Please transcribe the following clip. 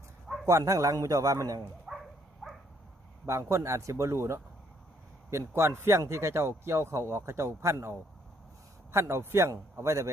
ก้อนทั้งหลังหมู่เจ้าว่ามันหยัง บางคนอาจสิบ่รู้เนาะ เป็นก้อนเฟียงที่เขาเจ้าเกี่ยวข้าวออก เขาเจ้าพันเอา พันเอาเฟียง เอาไว้แต่ไป